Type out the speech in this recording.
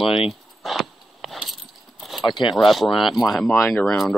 Money. I can't wrap around my mind around.